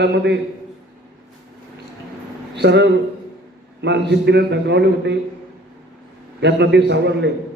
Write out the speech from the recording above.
मध्ये सरळ मानसिकतेने थकावले होते, त्यातनं ते सावरले.